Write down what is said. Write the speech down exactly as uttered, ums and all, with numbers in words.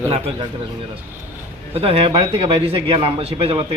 না, গাড়িতে প্যাসেঞ্জার আছে। হয়তো হ্যাঁ, বাড়ি থেকে বাইরে গিয়া নাম্বার সিপাহীজলা থেকে।